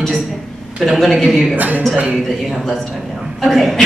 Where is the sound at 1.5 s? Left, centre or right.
Right.